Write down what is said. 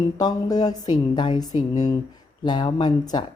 ต้องเลือกสิ่งใดสิ่งหนึ่ง แล้วมันจะ